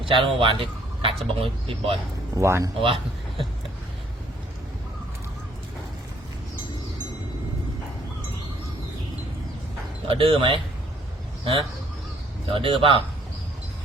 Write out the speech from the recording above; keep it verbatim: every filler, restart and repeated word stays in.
เช้าเมื่อวานที่กัดสะบงพี่บอย วาน เมื่อวาน จอดื้อไหม ฮะ จอดื้อเปล่า?